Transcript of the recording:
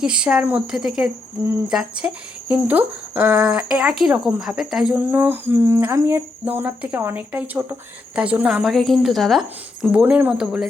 চিকিৎসার মধ্যে থেকে যাচ্ছে, কিন্তু একই রকমভাবে। তাই জন্য আমি ওনার থেকে অনেকটাই ছোটো, তাই জন্য আমাকে কিন্তু দাদা বোনের মতো বলে।